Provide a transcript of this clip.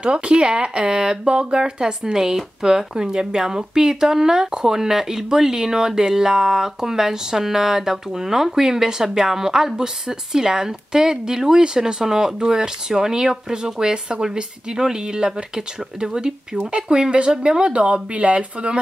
Che è Boggart e Snape. Quindi abbiamo Piton con il bollino della convention d'autunno. Qui invece abbiamo Albus Silente, di lui ce ne sono due versioni, io ho preso questa col vestitino lilla perché ce lo devo di più. E qui invece abbiamo Dobby, l'elfo.